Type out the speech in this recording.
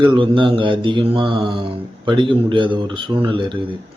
வந்து அங்கே அதிகமாக படிக்க முடியாத ஒரு சூழ்நிலை இருக்குது.